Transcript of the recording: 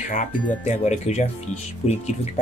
Rápido até agora que eu já fiz, por incrível que